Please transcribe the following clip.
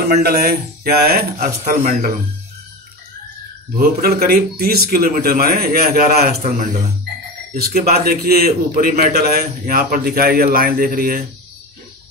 मंडल है, क्या है? स्थल मंडल। भूपटल करीब 30 किलोमीटर माने यह गहरा स्थल मंडल है। इसके बाद देखिए ऊपरी मेटल है, यहाँ पर दिखाई गया लाइन देख रही है।